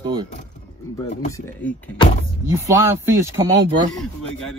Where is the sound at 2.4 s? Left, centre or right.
Centre.